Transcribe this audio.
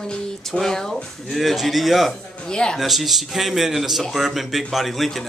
2012. Yeah, GDR. Yeah. Now she came in a suburban big body Lincoln.